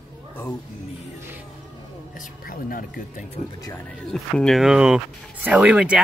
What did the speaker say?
Oatmeal. That's probably not a good thing for a vagina, is it? No. So we went down.